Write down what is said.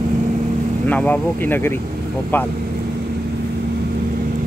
नवाबों की नगरी भोपाल।